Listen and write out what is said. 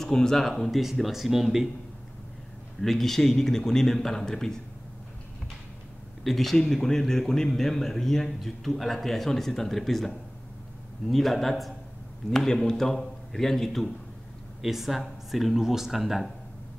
Ce qu'on nous a raconté ici de Maximum B, le guichet unique ne connaît même pas l'entreprise. Le guichet unique ne reconnaît même rien du tout à la création de cette entreprise-là. Ni la date, ni les montants, rien du tout. Et ça, c'est le nouveau scandale.